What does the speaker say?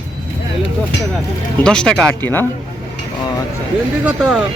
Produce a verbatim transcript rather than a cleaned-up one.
দশ টাকা আটি না? ও আচ্ছা। কত?